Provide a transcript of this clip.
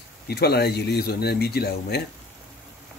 ဒီထွက်လာတဲ့ရေလေးဆိုရင်နည်းနည်းမြည်ကြည့်လိုက်အောင်မယ်။